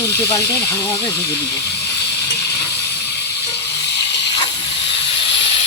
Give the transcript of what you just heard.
উল্টে পাল্টে ভালোভাবে ভেজে নিব।